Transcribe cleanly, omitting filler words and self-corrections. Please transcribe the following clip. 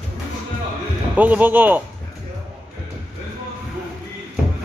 보고 보고.